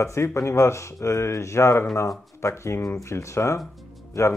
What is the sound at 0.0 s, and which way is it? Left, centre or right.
Speech, left.